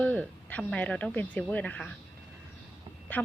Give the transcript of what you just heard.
ทำไมเราต้องเป็น Silver นะคะ